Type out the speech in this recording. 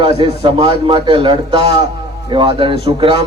આદિવાસી સમાજ માટે લડતા એવા આદરણીય સુખરામ.